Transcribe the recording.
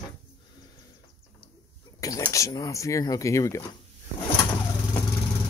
Connection off here. Okay, here we go.